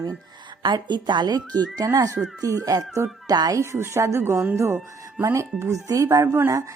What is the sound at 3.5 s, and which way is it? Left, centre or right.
A woman's voice, right.